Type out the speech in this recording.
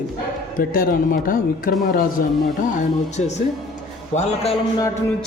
పెట్టారు అనమాట. విక్రమరాజు అనమాట. ఆయన వచ్చేసి వాళ్ళ కాలం నాటి నుంచి.